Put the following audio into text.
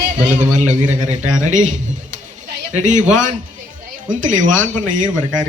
ಬಲ್ಲದ ಮಲ್ಲ ವೀರ correct. Ready ready, one ಉಂತುಲಿ. One ಪನ್ನ ಏರು ಬರ.